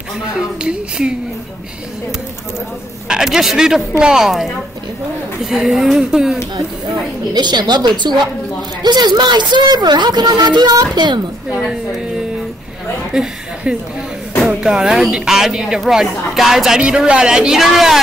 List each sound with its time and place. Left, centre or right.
0.6 s speech: centre
3.1 s speech: centre
7.3 s speech: right
13.1 s chuckle: centre
14.6 s speech: centre